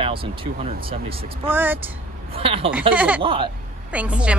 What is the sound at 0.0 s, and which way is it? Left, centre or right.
Speech, centre.